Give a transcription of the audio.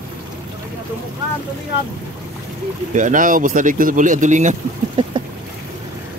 Kaya na, ubos na dito sa buli ang tulingan.